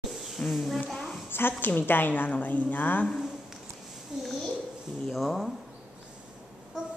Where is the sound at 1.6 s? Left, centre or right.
Left.